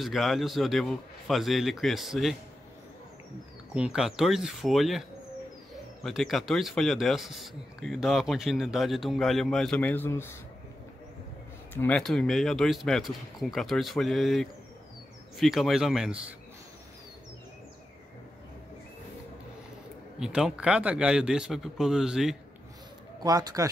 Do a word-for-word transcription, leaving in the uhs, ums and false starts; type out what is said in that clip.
Galhos eu devo fazer ele crescer com quatorze folhas. Vai ter quatorze folhas dessas, que dá uma continuidade de um galho mais ou menos uns um metro e meio a dois metros. Com quatorze folhas ele fica mais ou menos. Então cada galho desse vai produzir quatro caixinhas.